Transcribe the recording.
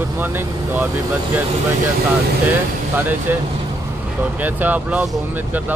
Good morning. तो अभी बज गए सुबह के 6:30। तो कैसे हो आप लोग? उम्मीद करता।